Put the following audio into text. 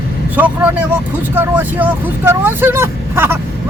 છોકરોને એવો ખુશ કરવો છે, એવો ખુશ કરવો છે ને.